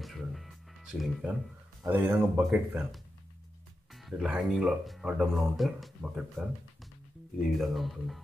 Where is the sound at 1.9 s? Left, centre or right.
Right.